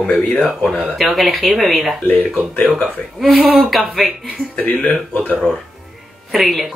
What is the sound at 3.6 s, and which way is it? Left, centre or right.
Speech, centre.